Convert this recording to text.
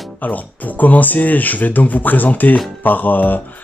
Alors pour commencer, je vais donc vous présenter par